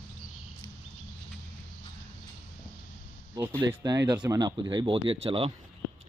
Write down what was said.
दोस्तों देखते हैं, इधर से मैंने आपको दिखाई, बहुत ही अच्छा लगा।